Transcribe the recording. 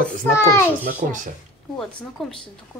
Знакомься, знакомься. Вот, знакомься, знакомься.